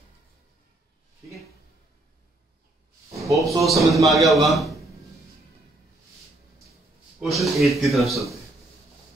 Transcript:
ठीक है, hope so समझ में आ गया होगा। क्वेश्चन 8 की तरफ चलते हैं।